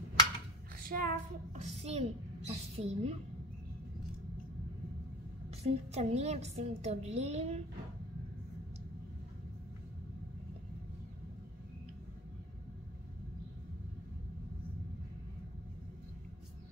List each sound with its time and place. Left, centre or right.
0.7 s a woman's voice: right
5.6 s a woman's voice: right